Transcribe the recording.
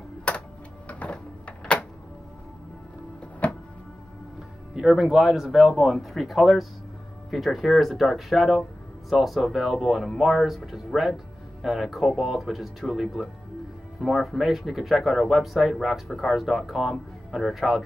The Urban Glide is available in three colors. Featured here is the Dark Shadow. It's also available in a Mars, which is red, and a Cobalt, which is Thule blue. For more information, you can check out our website, racksforcars.com, under our child